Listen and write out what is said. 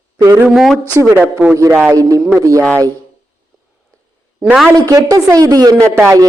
பெருமூச்சு விடப் போகிறாய் நிம்மதியாய். நாலு கெட்ட செய்தி என்ன தாயே?